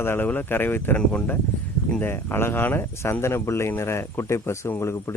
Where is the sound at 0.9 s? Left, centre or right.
Centre.